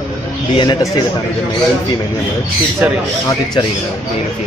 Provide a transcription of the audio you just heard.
DNA test ചെയ്തിട്ടാണ് ഇത് മെയിലും ഫീമെയിലും നമ്മൾ തിരിച്ചറിയുന്നത്. മെയിലും.